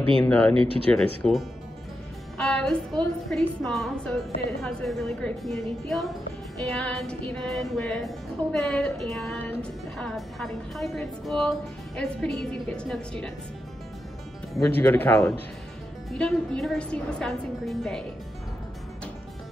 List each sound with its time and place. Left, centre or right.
0.2 s speech: centre
0.6 s speech: right
0.9 s a woman's voice: centre
14.8 s a woman's voice: centre